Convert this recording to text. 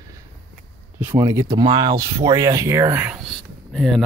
Just want to get the miles for you here. And